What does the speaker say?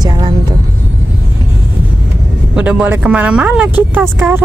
Jalan tuh. Udah boleh kemana-mana kita sekarang.